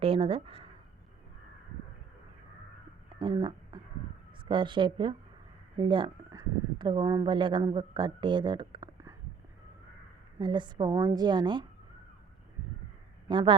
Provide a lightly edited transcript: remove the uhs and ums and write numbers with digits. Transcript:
ചെയ്യണത്. ഇങ്ങനെ സ്ക്വയർ ഷേപ്പിൽ ഇല്ല ത്രികോണം പോലെയൊക്കെ നമുക്ക് കട്ട് ചെയ്തെടുക്കാം. നല്ല സ്പോഞ്ചിയാണ്. ഞാൻ.